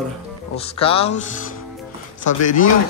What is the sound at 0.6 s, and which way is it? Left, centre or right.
Speech, centre.